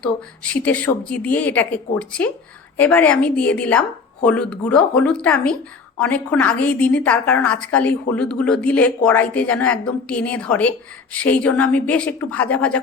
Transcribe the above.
শীতের সবজি দিয়ে এটাকে করছি। এবারে আমি দিয়ে দিলাম হলুদ গুঁড়ো। হলুদটা আমি অনেকক্ষণ আগেই দিইনি, তার কারণ আজকাল এই হলুদগুলো দিলে কড়াইতে যেন একদম টেনে ধরে, সেই জন্য আমি বেশ একটু ভাজা ভাজা।